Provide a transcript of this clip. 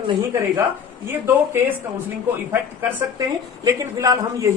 नहीं करेगा। ये दो केस काउंसलिंग को इफेक्ट कर सकते हैं, लेकिन फिलहाल हम यही।